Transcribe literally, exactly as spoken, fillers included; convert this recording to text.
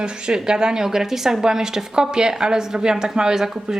Już przy gadaniu o gratisach byłam jeszcze w Coopie, ale zrobiłam tak małe zakupy, że